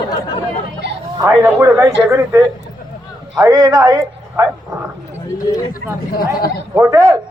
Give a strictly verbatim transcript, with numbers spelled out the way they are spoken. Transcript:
आई ना पुढे काही शेकडी ते. आहे ना आई काय हॉटेल.